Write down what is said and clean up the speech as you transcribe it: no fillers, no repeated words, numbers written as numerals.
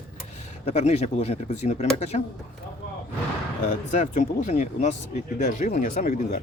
Тепер нижнє положення трипозиційного перемикача. Це в цьому положенні у нас іде живлення саме від інвертора.